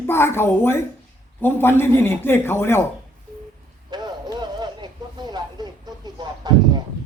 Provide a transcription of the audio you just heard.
ป้าเขาไว้ ผมฝันอย่างที่นี่เลขเขาแล้ว เออ เลขชุดนี้แหละ เลขชุดที่บอกไปเนี่ย